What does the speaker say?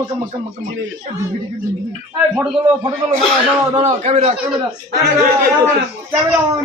Photo তোলো, photo তোলো, দাঁড়াও দাঁড়াও দাঁড়াও, camera camera camera.